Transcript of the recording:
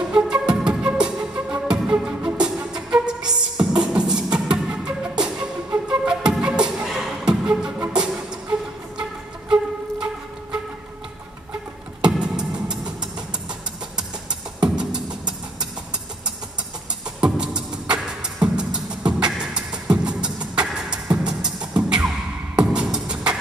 (no speech)